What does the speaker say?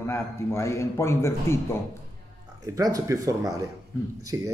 Un attimo, è un po' invertito. Il pranzo è più formale. Sì,